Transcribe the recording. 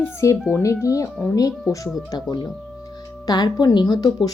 সে বনে গিয়ে অনেক পশু হত্যা করল। তারপর নিহত পশু।